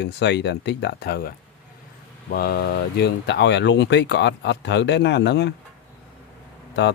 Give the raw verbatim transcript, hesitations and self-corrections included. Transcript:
សីតែបន្តិចដាក់ត្រូវហើយបើយើងទៅឲ្យអាលងពេកក៏អត់អត់ត្រូវដែរណាអាហ្នឹងត។